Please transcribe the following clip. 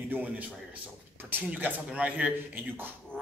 You're doing this right here. So pretend you got something right here and you